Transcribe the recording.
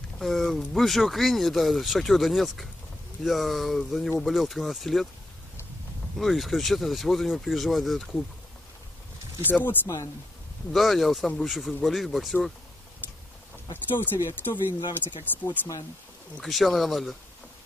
В бывшей Украине это «Шахтер» Донецк. Я за него болел с 13 лет. Ну и, скажу честно, до сих пор за него переживаю, за этот клуб. И спортсмен. Да, я сам бывший футболист, боксер. А кто тебе, кто вам нравится как спортсмен? Криштиану Рональдо.